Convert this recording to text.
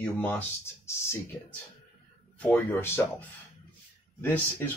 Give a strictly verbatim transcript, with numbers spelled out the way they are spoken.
You must seek it for yourself. This is